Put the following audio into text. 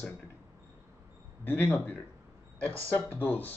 Entity during a period, except those.